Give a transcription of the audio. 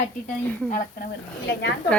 ഇളക്കണ വെറുതെ.